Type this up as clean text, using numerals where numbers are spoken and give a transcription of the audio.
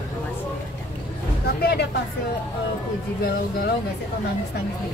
Masih ada. Tapi ada fase Fuji galau-galau nggak sih atau nangis-nangis di